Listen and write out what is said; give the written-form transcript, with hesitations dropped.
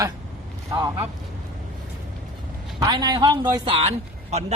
ต่อครับ ภายในห้องโดยสาร Honda.